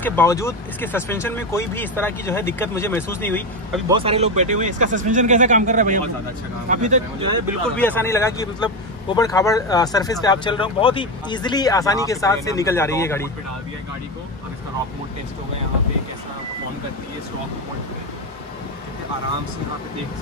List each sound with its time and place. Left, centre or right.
0.0 s speech: centre
3.9 s speech: centre
7.7 s speech: centre